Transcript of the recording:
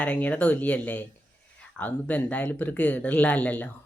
നാരങ്ങയുടെ തൊലിയല്ലേ, അതൊന്നും ഇപ്പം എന്തായാലും ഇപ്പോൾ ഒരു കേടുള്ളതല്ലല്ലോ.